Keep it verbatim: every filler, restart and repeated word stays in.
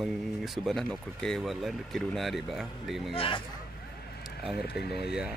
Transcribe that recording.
Subana nokrke walan kiruna riba di mangya ang repeng dong ya.